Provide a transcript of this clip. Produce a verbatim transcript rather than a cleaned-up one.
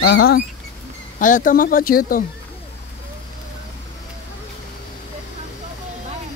Ajá. Allá está más pachito.